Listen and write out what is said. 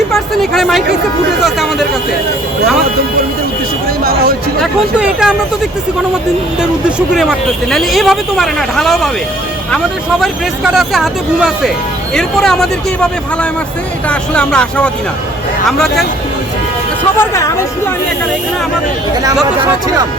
Percent এখানে mic হয়েছে, footage আছে আমাদের কাছে। গণমাধ্যম কর্মীদের উদ্দেশ্য করেই মারা হয়েছিল। এখন তো এটা আমরা তো দেখতেছি গণমাধ্যমদের উদ্দেশ্য করে মারতেছে, নাহলে এভাবে তো মারে না, ঢালাও ভাবে। আমাদের সবাই প্রেস কার্ড আছে, হাতে বুম আছে, এরপরে আমাদেরকে এভাবে ফালায় মারছে, এটা আসলে আমরা আশাবাদী না। আমরা চাই সবার গায়ে, আমি শুধু আমি একা না, এখানে আমাদের যত ছিলাম।